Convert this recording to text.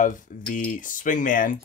The Swingman.